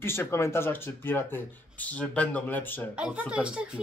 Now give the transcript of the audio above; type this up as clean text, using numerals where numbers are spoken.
Piszcie w komentarzach, czy piraty będą lepsze od Super.